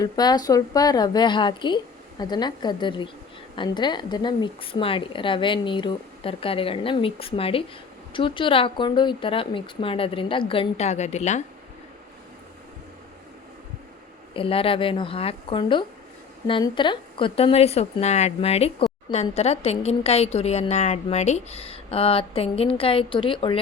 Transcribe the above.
ಸ್ವಲ್ಪ ಸ್ವಲ್ಪ ರವೆ ಹಾಕಿ ಅದನ್ನು ಕದರಿ, ಅಂದರೆ ಅದನ್ನು ಮಿಕ್ಸ್ ಮಾಡಿ, ರವೆ, ನೀರು, ತರಕಾರಿಗಳನ್ನ ಮಿಕ್ಸ್ ಮಾಡಿ ಚೂರು ಚೂರು ಹಾಕ್ಕೊಂಡು ಈ ಥರ ಮಿಕ್ಸ್ ಮಾಡೋದ್ರಿಂದ ಗಂಟಾಗೋದಿಲ್ಲ. ಎಲ್ಲ ರವೆನೂ ಹಾಕ್ಕೊಂಡು ನಂತರ ಕೊತ್ತಂಬರಿ ಸೊಪ್ಪನ್ನ ಆ್ಯಡ್ ಮಾಡಿ, ನಂತರ ತೆಂಗಿನಕಾಯಿ ತುರಿಯನ್ನು ಆ್ಯಡ್ ಮಾಡಿ. ತೆಂಗಿನಕಾಯಿ ತುರಿ ಒಳ್ಳೆ.